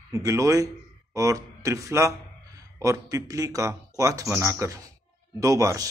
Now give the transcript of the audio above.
गिलोय और त्रिफला और पिपली का क्वाथ बनाकर 2 बार।